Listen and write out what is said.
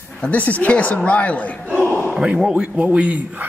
And this is Kason Riley. I mean, what we